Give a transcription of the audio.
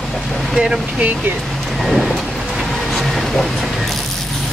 Let him take it.